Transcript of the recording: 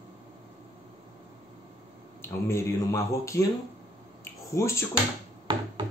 É um merino marroquino, rústico.